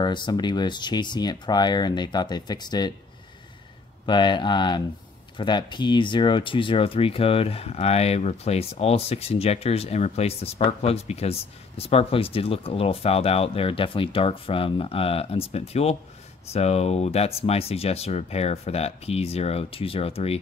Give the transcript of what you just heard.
Somebody was chasing it prior and they thought they fixed it. But for that P0203 code, I replaced all 6 injectors and replaced the spark plugs because the spark plugs did look a little fouled out. They're definitely dark from unspent fuel. So that's my suggested repair for that P0203.